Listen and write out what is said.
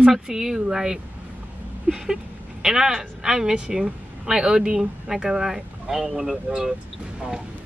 Talk to you, like, and I miss you, like OD, like a lot. I don't wanna.